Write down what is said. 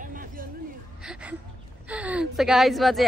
So guys, म चाहिँ।